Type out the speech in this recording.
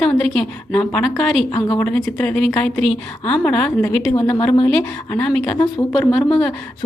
தான் வந்திருக்கேன், நான் பணக்காரி. அங்கே உடனே சித்ராதேவி காயத்ரி, ஆமாடா இந்த வீட்டுக்கு வந்த மருமகளே அனாமிகா தான் சூப்பர் மருமக.